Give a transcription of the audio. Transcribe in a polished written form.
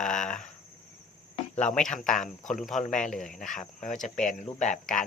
เราไม่ทำตามคนรุ่นพ่อรุ่นแม่เลยนะครับ ไม่ว่าจะเป็นรูปแบบการ